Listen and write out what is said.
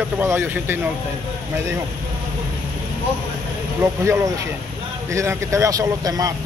Yo te voy a dar 200 y no lo tengo. Me dijo, lo cogió los 200. Dije, que te vea solo te mato.